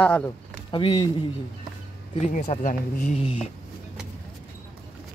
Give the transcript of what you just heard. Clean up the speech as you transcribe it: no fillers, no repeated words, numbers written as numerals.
अब तिरिङे साथ जाने फेरि।